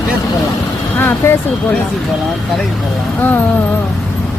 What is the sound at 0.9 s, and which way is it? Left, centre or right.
Speech, left.